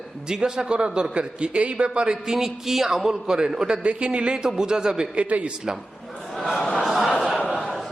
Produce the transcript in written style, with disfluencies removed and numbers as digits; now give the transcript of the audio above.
জিজ্ঞাসা করার দরকার কি? এই ব্যাপারে তিনি কি আমল করেন ওটা দেখে নিলেই তো বোঝা যাবে এটাই ইসলাম।